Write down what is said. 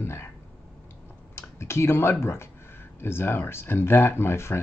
There. The key to Mudbrook is ours. And that, my friend.